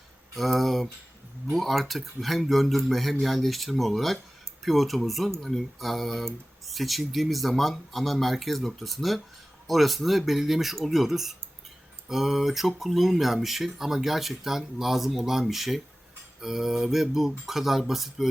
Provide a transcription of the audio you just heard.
Bu artık hem döndürme hem yerleştirme olarak pivotumuzun hani seçildiğimiz zaman ana merkez noktasını, orasını belirlemiş oluyoruz. Çok kullanılmayan bir şey ama gerçekten lazım olan bir şey. Ve bu kadar basit bir